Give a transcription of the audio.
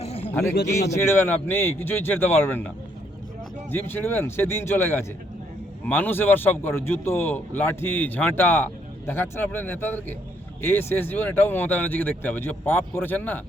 আরে কি ছিঁড়বেন আপনি? কিছুই ছিঁড়তে পারবেন না। জিভ ছিঁড়বেন, সে দিন চলে গেছে। মানুষ এবার সব করে, জুতো, লাঠি, ঝাঁটা দেখাচ্ছেন আপনার নেতাদেরকে। এই শেষ জীবন, এটাও মমতা ব্যানার্জিকে দেখতে হবে যে পাপ করেছেন না।